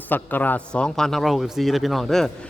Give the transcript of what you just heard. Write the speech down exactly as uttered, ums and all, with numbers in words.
ศักราช สองพันห้าร้อยหกสิบสี่เด้อพี่น้องเด้อ